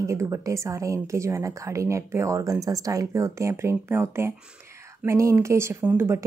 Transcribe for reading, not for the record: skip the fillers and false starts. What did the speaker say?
दुपट्टे सारे इनके जो है ना खाड़ी नेट पे ऑर्गेन्जा स्टाइल पे होते हैं, प्रिंट में होते हैं। मैंने इनके शिफॉन दुपट्टे।